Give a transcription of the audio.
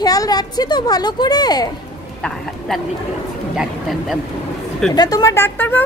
খেয়াল রাখছি তো ভালো করে? ডাক্তার। এটা তোমার ডাক্তার।